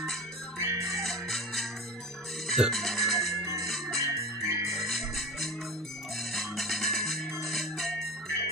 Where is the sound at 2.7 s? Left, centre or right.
Centre.